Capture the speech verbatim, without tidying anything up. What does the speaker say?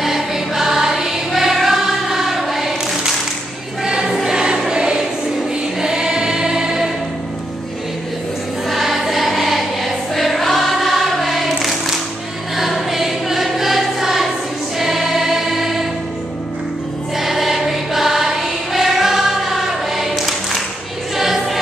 Everybody, we're on our way. We just can't wait to be there. With the blue skies ahead, yes, we're on our way. And nothing but good times to share. Tell everybody we're on our way. We just